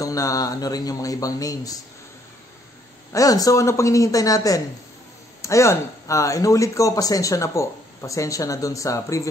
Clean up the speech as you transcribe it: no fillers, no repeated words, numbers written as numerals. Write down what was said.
Na ano rin yung mga ibang names. Ayun, so ano pang hinihintay natin? Ayun, inuulit ko, pasensya na po. Pasensya na dun sa previous.